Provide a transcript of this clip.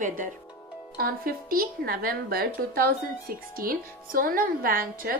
Weather. On 15th November 2016, Sonam Wangchuk